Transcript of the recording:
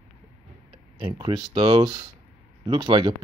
And crystals. Looks like a